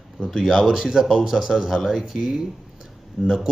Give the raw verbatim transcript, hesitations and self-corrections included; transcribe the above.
परंतु यावर्षीचा पाऊस असा झाला आहे की नको.